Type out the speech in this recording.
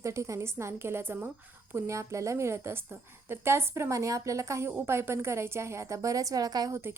ठिकाणी स्नान केल्याचं मग पुण्य आपल्याला मिळत असतं. तर त्याचप्रमाणे आपल्याला काही उपाय पण करायचे आहे. आता बऱ्याच वेळा काय होतं.